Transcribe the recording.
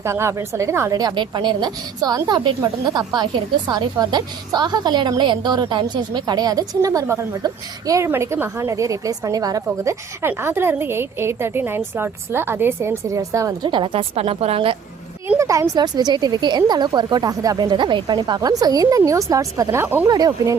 இருக்காங்க அப்படின்னு சொல்லிட்டு நான் ஆல்ரெடி அப்டேட் பண்ணியிருந்தேன். ஸோ அந்த அப்டேட் மட்டும் தான் தப்பாகி இருக்கு. Sorry for that. So ஆஹா கல்யாணம்ல எந்த ஒரு டைம் சேஞ்சுமே கிடையாது. சின்ன மருமகள் மட்டும் 7 மணிக்கு மகாநதியை ரீப்ளேஸ் பண்ணி வரப்போகுது. அண்ட் அதுலேருந்து 8, 8:30, 9 ஸ்லாட்ஸில் அதே சேம் சீரியல்ஸ் தான் வந்துட்டு டெலிகாஸ்ட் பண்ண போகிறாங்க. இந்த டைம் ஸ்லாட்ஸ் விஜய் டிவிக்கு எந்த அளவுக்கு ஒர்க் அவுட் ஆகுது அப்படின்றத வெயிட் பண்ணி பார்க்கலாம். ஸோ இந்த நியூ ஸ்லாட்ஸ் பற்றினா உங்களுடைய ஒப்பீனியன்.